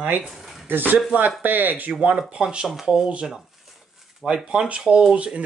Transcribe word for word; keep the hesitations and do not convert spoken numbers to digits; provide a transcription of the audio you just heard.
Right? The Ziploc bags, you want to punch some holes in them. Right? Punch holes in